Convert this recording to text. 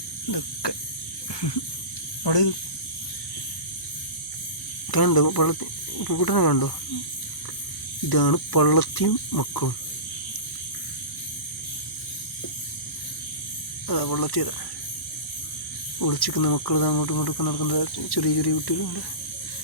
ഇതൊക്കെ അവിടെ കണ്ടോ? പള്ളത്തി ഉപ്പുകുട്ടനെ കണ്ടോ? ഇതാണ് പള്ളത്തിയും മക്കളും. ആ പള്ളത്തിയതാ ഒളിച്ചിരിക്കുന്ന മക്കൾ അങ്ങോട്ടും ഇങ്ങോട്ടൊക്കെ നടക്കുന്ന ചെറിയ ചെറിയ കുട്ടികളുണ്ട്.